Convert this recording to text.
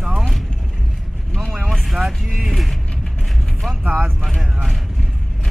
Então, não é uma cidade fantasma, né?